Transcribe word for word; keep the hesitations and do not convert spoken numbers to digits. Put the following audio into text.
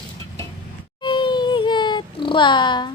Ba.